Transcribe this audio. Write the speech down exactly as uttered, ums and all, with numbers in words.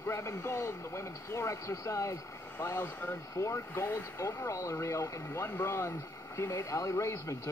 Grabbing gold in the women's floor exercise. Biles earned four golds overall in Rio and one bronze. Teammate Aly Raisman took